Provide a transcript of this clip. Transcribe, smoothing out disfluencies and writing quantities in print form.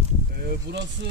Burası.